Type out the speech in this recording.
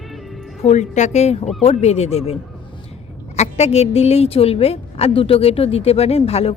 ফোল্ডটাকে ওপর বেঁধে দেবেন। একটা গেট দিলেই চলবে, আর দুটো গেটও দিতে পারেন, ভালো।